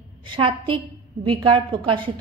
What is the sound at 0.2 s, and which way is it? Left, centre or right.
A man's voice, right.